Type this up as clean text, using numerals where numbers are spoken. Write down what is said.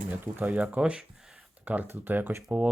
Tutaj jakoś. Te karty tutaj jakoś położę.